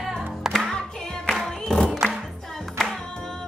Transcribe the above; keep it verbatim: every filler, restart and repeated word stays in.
I can't believe that this time has come.